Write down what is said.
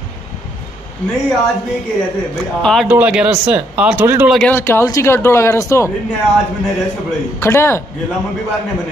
नहीं, आज भी कह रहे थे भाई। आज डोला गैरस से, आज थोड़ी डोला गैरस, क्या हाल का डोला गैरस तो। नहीं, आज मैंने रह सब खड़ा है। गेला में भी बात नहीं बने।